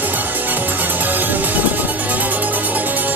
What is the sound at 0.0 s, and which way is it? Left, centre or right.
Music, right.